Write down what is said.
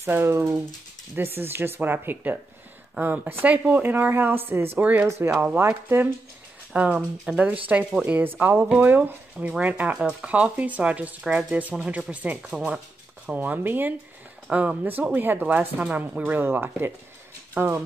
So this is just what I picked up. A staple in our house is Oreos. We all like them. Another staple is olive oil. We ran out of coffee, so I just grabbed this 100% Colombian. This is what we had the last time. We really liked it.